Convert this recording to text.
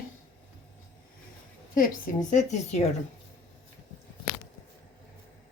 Tepsimize diziyorum.